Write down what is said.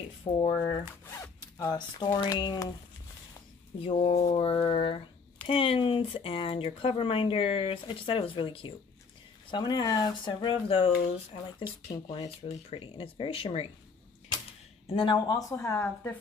For storing your pins and your coverminders. I just thought it was really cute. So I'm gonna have several of those. I like this pink one. It's really pretty and it's very shimmery. And then I'll also have